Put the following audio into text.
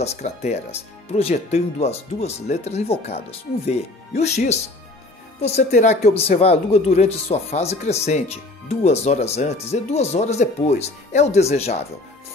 Das crateras, projetando as duas letras invocadas, o V e o X. Você terá que observar a Lua durante sua fase crescente, 2 horas antes e 2 horas depois, é o desejável.